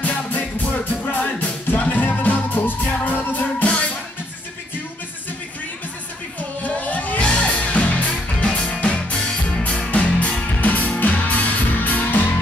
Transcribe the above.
Gotta make it work to grind. Time to have another close counter of the third kind. 1 Mississippi, 2 Mississippi, 3 Mississippi, 4. Yeah!